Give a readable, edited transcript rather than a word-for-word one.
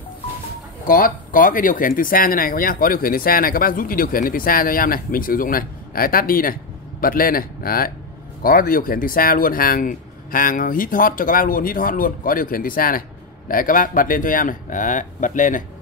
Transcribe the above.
Có cái điều khiển từ xa như này các bác nhá, có điều khiển từ xa này, các bác rút cái điều khiển này từ xa cho em này, mình sử dụng này. Đấy, tắt đi này, bật lên này. Đấy. Có điều khiển từ xa luôn, hàng hàng hit hot cho các bác luôn, hit hot luôn, có điều khiển từ xa này. Đấy, các bác bật lên cho em này. Đấy, bật lên này.